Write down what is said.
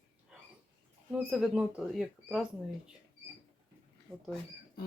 Ну, це видно, як празднують. Отой.